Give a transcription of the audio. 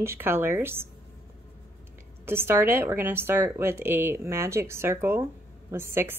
Colors. To start it, we're going to start with a magic circle with 6